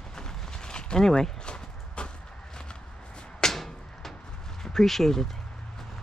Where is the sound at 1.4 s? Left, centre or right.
Left.